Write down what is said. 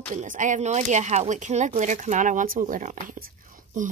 Open this. I have no idea how. Wait, can the glitter come out? I want some glitter on my hands. Oh.